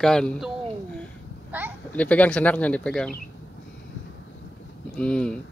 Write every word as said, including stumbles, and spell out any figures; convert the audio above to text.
Kan. Tuh. Dipegang senarnya, dipegang. Hmm.